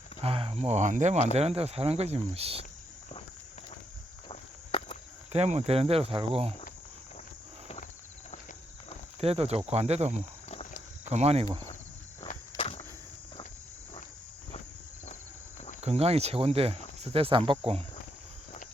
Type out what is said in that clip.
아, 뭐 안 되면 안 되는 대로 사는 거지 뭐. 씨. 되면 되는 대로 살고, 돼도 좋고 안 돼도 뭐 그만이고. 건강이 최고인데 스트레스 안 받고.